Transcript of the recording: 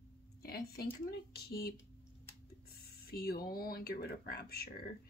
Yeah, I think I'm gonna keep Fuel and get rid of Rapture.